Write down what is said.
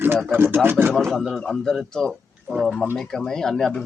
గ్రామ పెద్ద మనుషులు అందరితో మమేకమై అన్ని అభివృద్ధి.